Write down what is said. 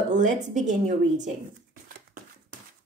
Let's begin your reading.